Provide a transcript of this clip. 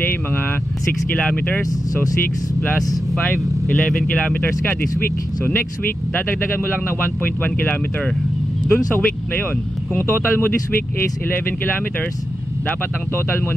Mga 6 kilometers. So 6 plus 5, 11 kilometers ka this week. So next week, dadagdagan mo lang ng 1.1 kilometer dun sa week na yon. Kung total mo this week is 11 kilometers, dapat ang total mo